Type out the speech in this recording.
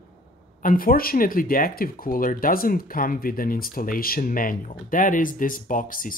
Unfortunately, the Activ'Cooler doesn't come with an installation manual. That is, this box is